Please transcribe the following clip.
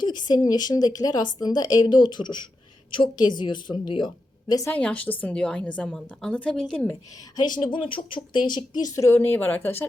Diyor ki senin yaşındakiler aslında evde oturur. Çok geziyorsun diyor. Ve sen yaşlısın diyor aynı zamanda. Anlatabildim mi? Hani şimdi bunun çok çok değişik bir sürü örneği var arkadaşlar.